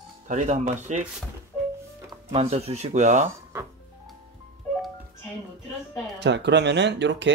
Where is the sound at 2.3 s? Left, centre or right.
Right.